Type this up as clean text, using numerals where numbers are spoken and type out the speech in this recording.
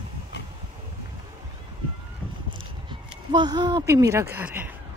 वहाँ पे मेरा घर है।